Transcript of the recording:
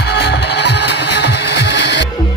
(no speech)